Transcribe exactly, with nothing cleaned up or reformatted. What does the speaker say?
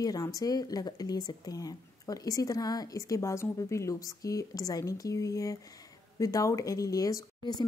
आराम से लगा ले सकते हैं। और इसी तरह इसके बाजुओं पे भी लूप्स की डिज़ाइनिंग की हुई है without any less.